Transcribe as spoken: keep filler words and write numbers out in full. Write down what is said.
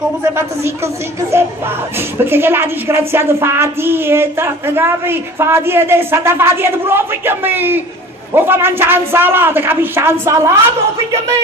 Come si è fatto secco, secco, si è fatto? Perché che la disgraziata fa la dieta, capi? Fa la dieta e sta da fa la dieta pure figlio mio! O fa mangiare insalata, capisci? Insalata, oh figlio mio!